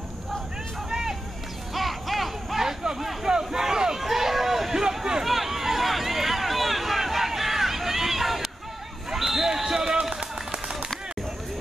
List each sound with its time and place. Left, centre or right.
0.8 s a sound: centre
1.7 s a sound: centre
3.3 s crowd: centre
4.0 s chatter: centre
5.2 s run: centre
9.1 s basketball bounce: centre